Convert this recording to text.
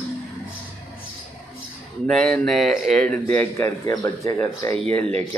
नए नए ऐड देख करके बच्चे कहते हैं ये लेके।